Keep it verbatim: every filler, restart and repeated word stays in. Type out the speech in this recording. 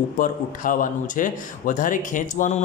ઉપર ઉઠાવવાનું છે, વધારે ખેંચવાનું.